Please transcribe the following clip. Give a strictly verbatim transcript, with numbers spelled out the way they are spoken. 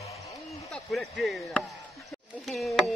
Kita golek dhewe ta.